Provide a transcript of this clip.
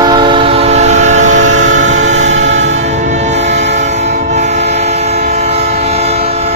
(no speech)